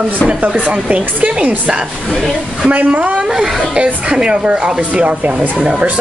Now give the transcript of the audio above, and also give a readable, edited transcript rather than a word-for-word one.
I'm just going to focus on Thanksgiving stuff. My mom is coming over. Obviously, our family's coming over.